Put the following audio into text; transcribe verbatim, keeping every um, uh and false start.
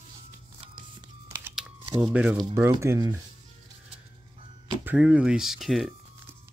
A little bit of a broken pre-release kit.